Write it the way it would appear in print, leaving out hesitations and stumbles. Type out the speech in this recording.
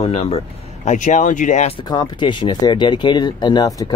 Number. I challenge you to ask the competition if they are dedicated enough to